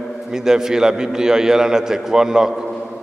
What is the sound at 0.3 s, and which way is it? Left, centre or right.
A man's voice, centre.